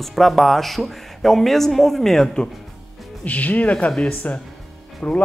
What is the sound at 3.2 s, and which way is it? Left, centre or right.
Speech, left.